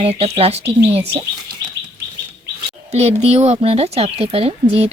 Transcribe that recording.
আর একটা প্লাস্টিক নিয়েছি, প্লেট দিয়েও আপনারা চাপতে পারেন। যেহেতু